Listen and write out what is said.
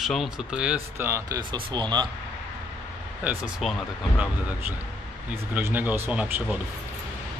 Co to jest? A, to jest osłona. To jest osłona tak naprawdę, także nic groźnego, osłona przewodów.